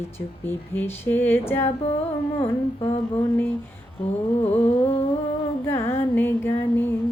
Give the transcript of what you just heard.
চুপি ভেসে যাব মন পবনে, ও গানে গানে।